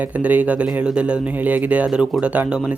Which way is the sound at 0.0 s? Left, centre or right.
Right.